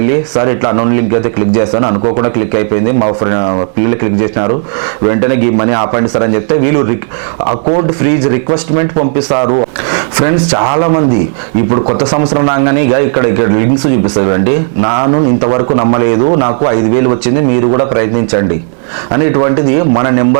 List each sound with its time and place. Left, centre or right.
0.0 s a man's voice: centre
10.2 s a man's voice: centre